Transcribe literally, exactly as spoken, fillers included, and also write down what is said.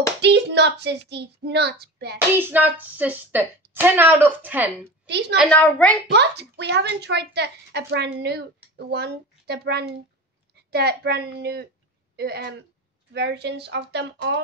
These nuts is these nuts best. These nuts is the ten out of ten. These nuts. And our rank. But we haven't tried the a brand new one, the brand, the brand new um versions of them all.